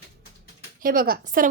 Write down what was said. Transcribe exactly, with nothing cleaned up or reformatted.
हे बघा, सर्व.